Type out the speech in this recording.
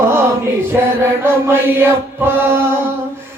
స్వామి శరణమయ్యప్ప.